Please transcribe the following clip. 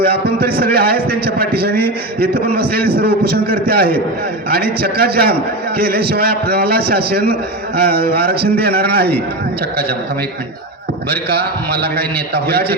आपण तरी सगळे आहेच त्यांच्या पाठीशी आणि इथं पण बसलेले सर्व उपोषणकर्ते आहेत आणि चक्काजाम केल्याशिवाय आपल्याला शासन आरक्षण देणार नाही. चक्काजाम, थांबा एक मिनिट. बरं का, मला काही नेता व्हायचं.